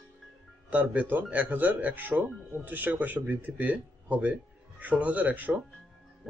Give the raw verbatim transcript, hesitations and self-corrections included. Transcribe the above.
তার বেতন এক হাজার একশো উনত্রিশ টাকা পয়সা বৃদ্ধি পেয়ে হবে ষোলো হাজার একশো।